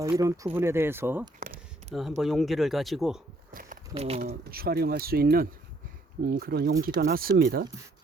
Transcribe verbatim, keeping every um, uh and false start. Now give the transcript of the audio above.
이런 부분에 대해서 어, 한번 용기를 가지고 어, 촬영할 수 있는 음, 그런 용기가 났습니다.